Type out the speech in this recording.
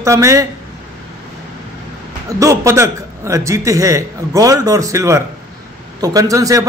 में दो पदक जीते हैं, गोल्ड और सिल्वर। तो कंचन से।